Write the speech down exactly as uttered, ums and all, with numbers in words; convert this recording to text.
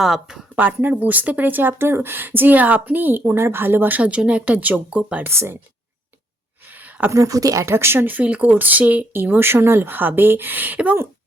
Partner বুঝতে পেরেছে আপনার যে আপনি ওনার ভালোবাসার জন্য একটা যোগ্য পার্সন। আপনার প্রতি অ্যাট্রাকশন ফিল করছে ইমোশনালভাবে এবং।